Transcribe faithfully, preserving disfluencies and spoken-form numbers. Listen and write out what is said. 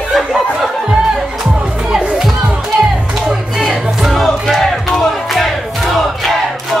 Супер Путин! Супер Путин! Супер!